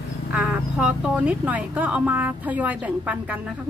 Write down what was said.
พอโตนิดหน่อยก็เอามาทยอยแบ่งปันกันนะคะ